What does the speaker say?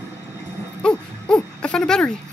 Oh, I found a battery.